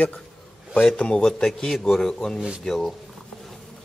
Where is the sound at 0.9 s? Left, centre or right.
Left; by 2.9 s centre.